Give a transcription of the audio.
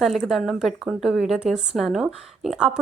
తల్లికి దండం పెట్టుకుంటూ వీడియో తీస్తున్నాను. అప్పుడు.